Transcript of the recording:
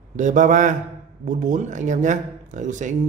Đề 33 44 anh em nhé. Đấy, tôi sẽ.